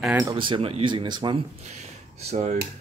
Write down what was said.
And obviously I'm not using this one, so.